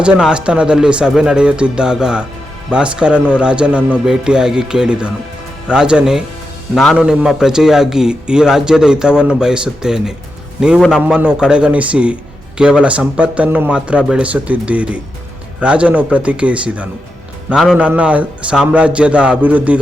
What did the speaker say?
ರಾಜನ ಆಸ್ಥಾನದಲ್ಲಿ ಸಭೆ ನಡೆಯುತ್ತಿದ್ದಾಗ ಭಾಸ್ಕರನು ರಾಜನನ್ನು ಭೇಟಿಯಾಗಿ ಕೇಳಿದನು, ರಾಜನೇ, ನಾನು ನಿಮ್ಮ ಪ್ರಜೆಯಾಗಿ ಈ ರಾಜ್ಯದ ಹಿತವನ್ನು ಬಯಸುತ್ತೇನೆ. ನೀವು ನಮ್ಮನ್ನು ಕಡೆಗಣಿಸಿ ಕೇವಲ ಸಂಪತ್ತನ್ನು ಮಾತ್ರ ಬೆಳೆಸುತ್ತಿದ್ದೀರಿ. ರಾಜನು ಪ್ರತಿಕ್ರಿಯಿಸಿದನು, ನಾನು ನನ್ನ ಸಾಮ್ರಾಜ್ಯದ ಅಭಿವೃದ್ಧಿ.